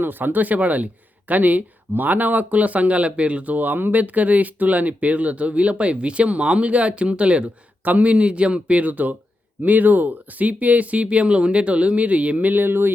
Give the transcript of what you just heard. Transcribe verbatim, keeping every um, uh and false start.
సంతోషపడాలి. కానీ మానవ హక్కుల సంఘాల పేర్లతో, అంబేద్కరిస్టులని పేర్లతో వీళ్ళపై విషం మామూలుగా చిమ్ముతలేరు. కమ్యూనిజం పేరుతో మీరు సిపిఐ సిపిఎంలో ఉండేటోళ్ళు, మీరు ఎమ్మెల్యేలు.